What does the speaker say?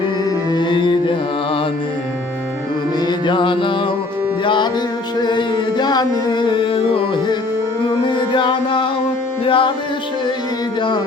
জানে, তুমি জানাও যারে সেই জানে, ওহে তুমি জানাও যারে সেই জানে।